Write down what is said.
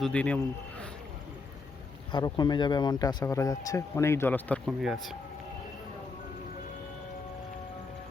দুদিনে আরও কমে যাবে এমনটা আশা করা যাচ্ছে। অনেক জলস্তর কমে গেছে।